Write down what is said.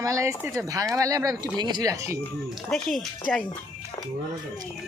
মেলা এসছে তো, ভাঙা মেলায় আমরা একটু ভেঙে চুরে আসি। দেখি যাই।